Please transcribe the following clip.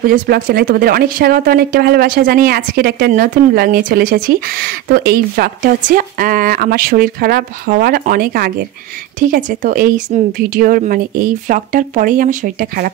পুজোস blog চ্যানেলে তোমাদের অনেক স্বাগত, অনেকটা ভালোবাসা জানিয়ে আজকের একটা নতুন ব্লগ নিয়ে চলে এসেছি। তো এই ব্লগটা হচ্ছে আমার শরীর খারাপ হওয়ার অনেক আগের, ঠিক আছে? তো এই ভিডিওর মানে এই ব্লগটার পরেই আমার শরীরটা খারাপ।